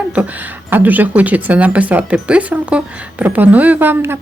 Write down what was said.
А дуже хочеться написати писанку, пропоную вам.